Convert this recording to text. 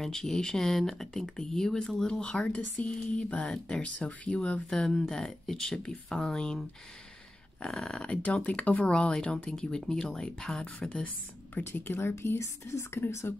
Differentiation. I think the U is a little hard to see, but there's so few of them that it should be fine. I don't think, overall, I don't think you would need a light pad for this particular piece. This is going to so